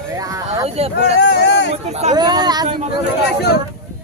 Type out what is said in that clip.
ওই যে।